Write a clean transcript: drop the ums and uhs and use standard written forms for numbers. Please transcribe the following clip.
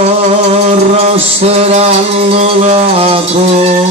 Arrastrando la.